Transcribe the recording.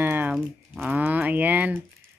Ah, ayan.